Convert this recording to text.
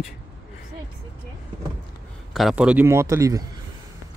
Não sei o que você quer. O cara parou de moto ali, velho.